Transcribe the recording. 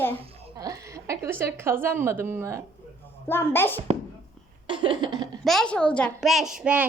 Arkadaşlar, kazanmadım mı? Lan 5. 5 olacak, 5 5.